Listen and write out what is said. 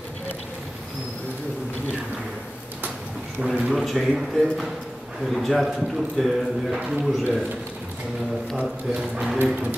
Sono innocente, rigetto tutte le accuse fatte nei miei confronti.